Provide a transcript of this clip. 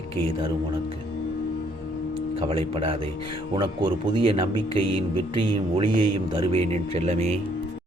நம்பிக்கையை தரும் உனக்கு. கவலைப்படாதே, உனக்கு ஒரு புதிய நம்பிக்கையின் வெற்றியின் ஒளியையும் தருவேன் என் செல்லமே.